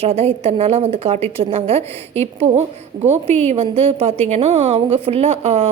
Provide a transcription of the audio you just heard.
தான் இத்தனை நாளாக வந்து காட்டிகிட்டு இருந்தாங்க. இப்போது கோபி வந்து பார்த்திங்கன்னா அவங்க ஃபுல்லாக